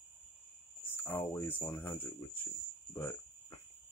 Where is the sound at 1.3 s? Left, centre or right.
Left.